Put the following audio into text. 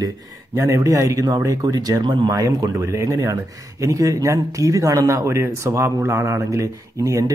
ഞാൻ എവിടെയായിരിക്കുന്നു അവിടേക്ക് ഒരു ജർമ്മൻ മയം കൊണ്ടുവരിക. എങ്ങനെയാണ്? ഞാൻ TV കാണുന്ന ഒരു സ്വഭാവമുള്ള ആളാണെങ്കിൽ ഇനി എന്റെ